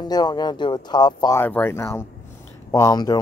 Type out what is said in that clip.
I'm gonna do a top 5 right now while I'm doing.